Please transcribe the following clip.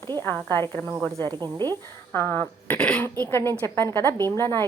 ఆ కార్యక్రమం కూడా జరిగింది. ఇక్కడ నేను చెప్పాను కదా, భీమ్లా నాయక్.